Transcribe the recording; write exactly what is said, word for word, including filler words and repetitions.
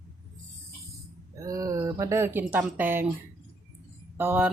เออมาเด้อกินตำแตง ตอน